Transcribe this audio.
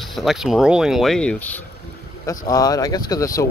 Like some rolling waves. That's odd. I guess because it's so